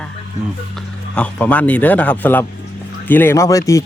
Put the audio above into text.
เอาประมาณนี้เด้อนะครับสำหรับตีเลขเนาะเพื่อตี